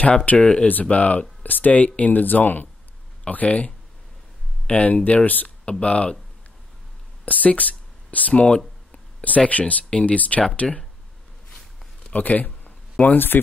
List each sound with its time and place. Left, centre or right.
0.4 s speech: centre
0.7 s speech: left
1.4 s speech: left
3.3 s speech: left
5.7 s speech: left
7.2 s speech: left
12.1 s speech: left